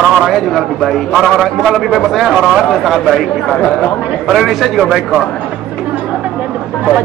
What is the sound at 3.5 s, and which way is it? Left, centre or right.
Speech, centre.